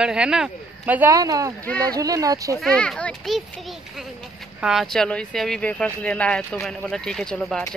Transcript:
है ना, मज़ा आया ना, झूला झूले ना अच्छे से। हाँ चलो, इसे अभी वेफर्स लेना है तो मैंने बोला ठीक है चलो बाहर।